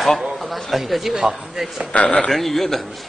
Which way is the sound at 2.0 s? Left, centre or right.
Left.